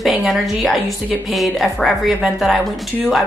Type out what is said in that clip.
Bang Energy, I used to get paid for every event that I went to. I